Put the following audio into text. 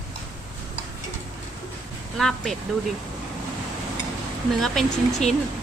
ลาบเป็ดดูดิ เนื้อเป็นชิ้นๆ